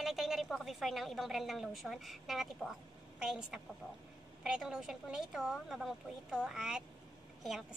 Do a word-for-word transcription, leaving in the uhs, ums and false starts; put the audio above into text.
Nag-try na rin po ako before ng ibang brand ng lotion. Nangati po ako, kaya in-stop ko po. Pero itong lotion po na ito, mabango po ito at hiyang to.